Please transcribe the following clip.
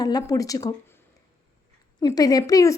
நல்லா பிடிச்சிக்கும். இப்போ இதை எப்படி யூஸ்